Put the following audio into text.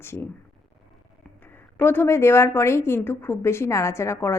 প্রথমে দেওয়ার পরেই কিন্তু খুব বেশি নাড়াচাড়া করা।